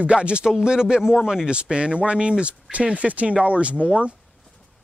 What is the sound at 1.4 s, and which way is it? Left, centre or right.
Speech, right.